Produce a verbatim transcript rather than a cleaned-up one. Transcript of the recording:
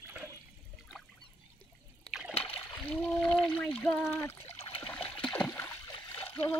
Oh my God.